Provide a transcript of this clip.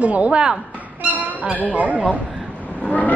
Buồn ngủ phải không? À, buồn ngủ, buồn ngủ.